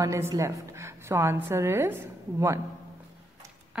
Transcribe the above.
Is left. So answer is 1.